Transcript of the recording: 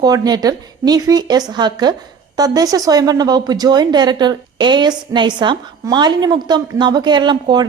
Coordinator Nifi S ഹക്ക്, തദ്ദേശ സ്വയംഭരണ വകുപ്പ് joint director AS Naisam, മാലിന്യമുക്തം നവകേരളം.